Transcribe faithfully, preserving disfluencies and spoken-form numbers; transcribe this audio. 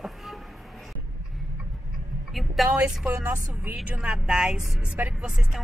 Então, esse foi o nosso vídeo na Daiso. Espero que vocês tenham